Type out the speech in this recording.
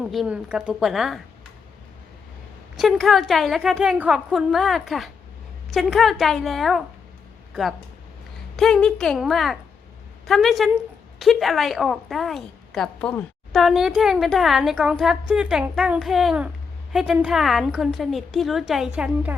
ยิมกับตุกนะ ฉันเข้าใจแล้วค่ะแท่งขอบคุณมากค่ะ ฉันเข้าใจแล้ว กับ เท่งนี่เก่งมาก ทำให้ฉันคิดอะไรออกได้กับผมตอนนี้เท่งเป็นทหารในกองทัพที่แต่งตั้งเท่ง ให้เป็นทหารคนสนิทที่รู้ใจฉันค่ะ